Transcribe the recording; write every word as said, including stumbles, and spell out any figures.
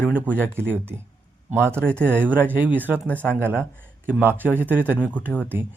तन्वीने पूजा केली होती. मात्र इथे रविराज हे विसरत नाही सांगायला की मागच्या वर्षी तरी तन्वी कुठे होती.